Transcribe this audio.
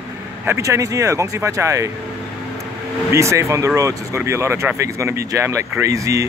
Happy Chinese New Year, Gong Xi Fa Cai. Be safe on the roads. There's going to be a lot of traffic. It's going to be jammed like crazy.